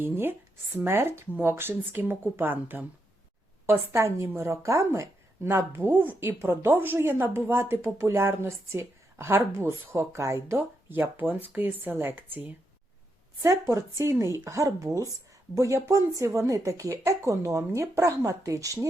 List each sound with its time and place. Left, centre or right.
0.0 s a woman's voice: right
10.6 s a woman's voice: right
13.4 s speech: right